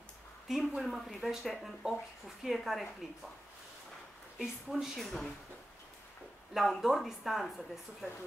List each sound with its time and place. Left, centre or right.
0.5 s speech: centre
4.4 s speech: centre
6.5 s speech: centre